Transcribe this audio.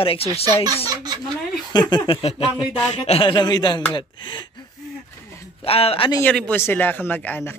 Para exercise. Malayo. Langoy dagat. Langoy dagat. Ano niyo rin po sila, kamag-anak?